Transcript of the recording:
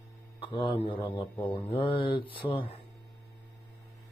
Камера наполняется.